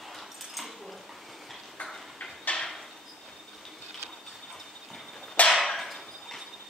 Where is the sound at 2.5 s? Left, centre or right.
Left.